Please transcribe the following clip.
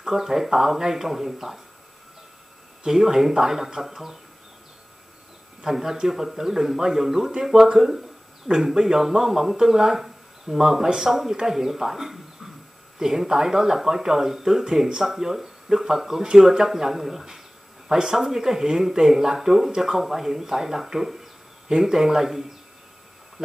Có thể tạo ngay trong hiện tại. Chỉ có hiện tại là thật thôi. Thành ra chư Phật tử đừng bao giờ nuối tiếc quá khứ, đừng bao giờ mơ mộng tương lai, mà phải sống với cái hiện tại. Thì hiện tại đó là cõi trời tứ thiền sắc giới, Đức Phật cũng chưa chấp nhận nữa. Phải sống với cái hiện tiền lạc trú chứ không phải hiện tại lạc trú. Hiện tiền là gì?